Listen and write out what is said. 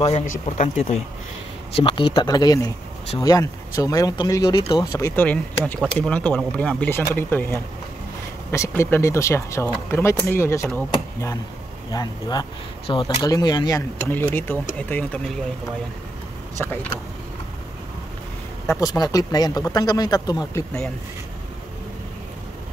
Kabayan, is importante ito eh. Kasi makita talaga yan eh. So yan. So mayroong tornilyo dito. Sa ito rin. Yan, sikwatin mo lang to. Walang problema. Bilis lang to dito eh. Yan. Kasi clip lang dito siya. So, pero may tornilyo dyan sa loob. Yan. Yan, di ba? So tanggalin mo yan. Yan, tornilyo dito. Ito yung tornilyo yan, kabayan. Saka ito. Tapos mga clip na yan. Pag matanggal mo yung tatlo, mga clip na yan.